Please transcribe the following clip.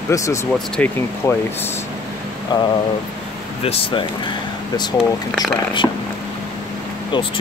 This is what's taking place of this thing, this whole contraption. Those